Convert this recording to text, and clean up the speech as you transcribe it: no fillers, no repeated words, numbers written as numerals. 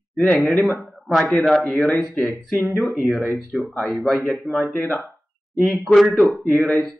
ഇതിനെ എങ്ങനെ മാറ്റി ചെയ്താ? E raise to x into e raise to I y ആക്കി മാറ്റി ചെയ്താ. Equal to e raise.